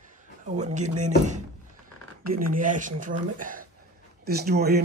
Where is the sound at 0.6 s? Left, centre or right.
Centre.